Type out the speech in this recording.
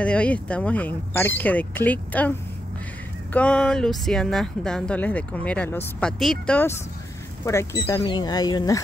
De hoy estamos en Parque de Clifton con Luciana dándoles de comer a los patitos. Por aquí también hay una.